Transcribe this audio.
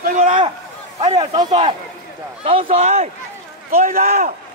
追过来，快点，烧水，烧水，追的。